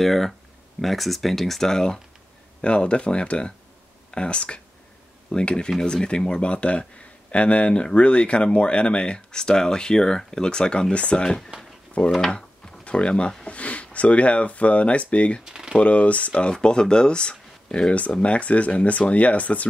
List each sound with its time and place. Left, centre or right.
0.0 s speech: centre; by 11.2 s left
11.2 s speech: centre
12.0 s speech: left
12.3 s a sound: left
13.5 s speech: left
15.4 s speech: centre
15.8 s speech: left